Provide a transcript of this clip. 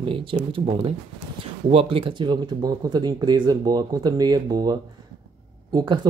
Realmente é muito bom, né? O aplicativo é muito bom, a conta de empresa é boa, a conta MEI é boa, o cartão.